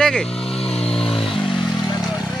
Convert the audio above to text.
के?